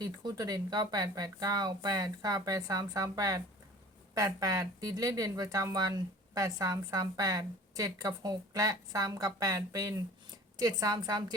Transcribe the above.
ติดคู่ตัวเด่น 98 89 8 ค่ะ 83 38 88 ติดเลขเด่นประจำวัน 83 38 7 กับ 6 และ 3 กับ 8 เป็น 73 37